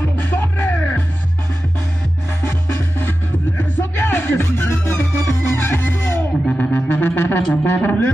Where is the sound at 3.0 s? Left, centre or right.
Left.